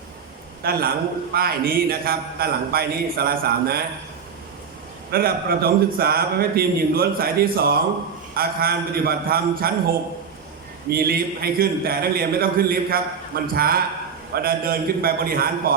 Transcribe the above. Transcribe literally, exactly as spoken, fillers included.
ด้านหลังป้ายนี้นะครับ ด้านหลังป้ายนี้ศาลาสามนะ ระดับประถมศึกษาประเภททีมหญิงล้วนสายที่สองอาคารปฏิบัติธรรมชั้น หก มีลิฟต์ให้ขึ้น แต่นักเรียนไม่ต้องขึ้นลิฟต์ครับ มันช้าเวลาเดินขึ้นไปบริหารปอด